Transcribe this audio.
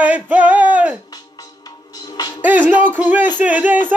It's no coincidence.